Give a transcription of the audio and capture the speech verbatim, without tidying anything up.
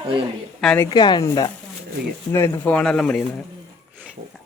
എനിക്ക് കാണണ്ട. ഇന്ന് ഫോണെല്ലാം പിടിക്കുന്നത്.